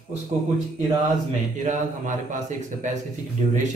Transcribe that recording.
उसको कुछ इराज में, इराज हमारे पास एक स्पेसिफिक ड्यूरेशन।